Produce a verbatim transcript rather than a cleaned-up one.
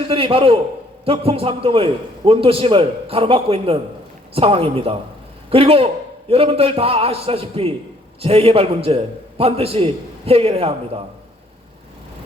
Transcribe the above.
들이 바로 덕풍삼동의 원도심을 가로막고 있는 상황입니다. 그리고 여러분들 다 아시다시피 재개발 문제 반드시 해결해야 합니다.